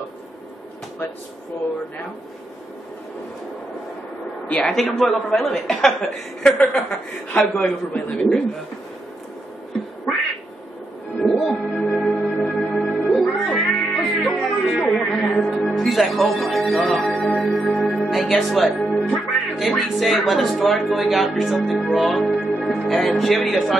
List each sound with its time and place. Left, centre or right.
4.5 s a man's voice: centre
4.7 s a woman's voice: centre
11.1 s music: centre
17.4 s singing bowl: centre
18.1 s a woman's voice: centre